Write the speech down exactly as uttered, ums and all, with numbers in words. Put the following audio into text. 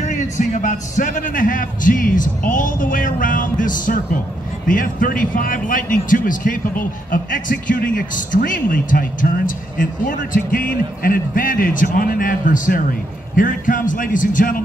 Experiencing about seven and a half G's all the way around this circle. The F thirty-five Lightning two is capable of executing extremely tight turns in order to gain an advantage on an adversary. Here it comes, ladies and gentlemen.